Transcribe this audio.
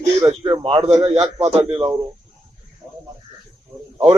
ರಚನೆ ಮಾಡಿದಾಗ ಯಾಕೆ ಮಾತಾಡ್ಲಿಲ್ಲ ಅವರು?